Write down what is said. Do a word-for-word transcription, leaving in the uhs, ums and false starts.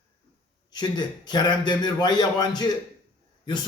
Şimdi Kerem Demirbay yabancı, Yusuf